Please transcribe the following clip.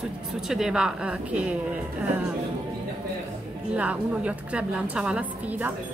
Succedeva che uno yacht club lanciava la sfida.